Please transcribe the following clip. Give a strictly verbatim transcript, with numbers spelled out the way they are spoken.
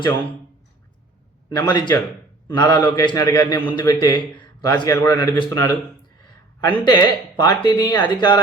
కొంచెం నెమ్మదించాడు. నారా లోకేష్ నాయుడు గారిని ముందు పెట్టి రాజకీయాలు కూడా నడిపిస్తున్నాడు. అంటే పార్టీని అధికార.